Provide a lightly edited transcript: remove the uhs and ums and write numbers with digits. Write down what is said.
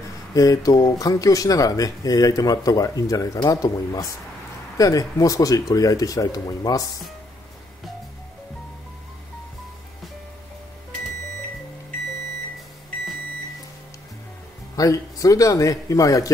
換気をしながらね、焼いてもらった方がいいんじゃないかなと思います。ではね、もう少しこれ焼いていきたいと思います。はい、それではね、今焼き